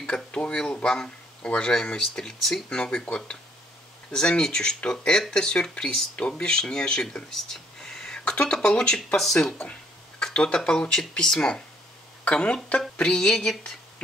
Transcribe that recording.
Приготовил вам, уважаемые стрельцы, Новый год. Замечу, что это сюрприз, то бишь неожиданность. Кто-то получит посылку, кто-то получит письмо, кому-то приедет.